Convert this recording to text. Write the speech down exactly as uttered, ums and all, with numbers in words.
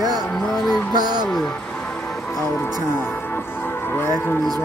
Got money piling all the time. Racking these.